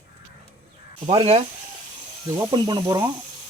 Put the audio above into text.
இப்போ பாருங்கள், இது ஓப்பன் பண்ண போகிறோம்.